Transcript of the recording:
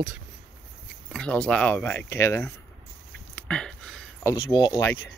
So I was like, oh right, okay then. I'll just walk like